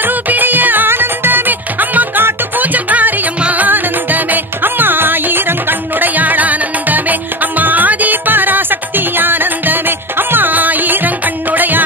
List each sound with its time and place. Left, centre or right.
0.0 s music: right